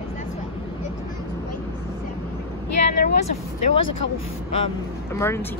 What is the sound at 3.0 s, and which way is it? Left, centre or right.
Speech, left.